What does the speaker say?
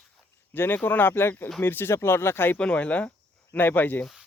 जेणेकरून आपल्या मिरचीच्या प्लॉटला काही पण व्हायला नाही पाहिजे.